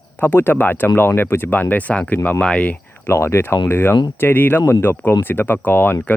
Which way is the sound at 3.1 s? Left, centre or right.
Left.